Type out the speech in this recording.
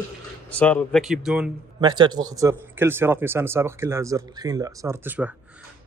صار ذكي بدون ما يحتاج ضغط زر. كل سيارات نيسان السابقة كلها زر، الحين لا، صارت تشبه.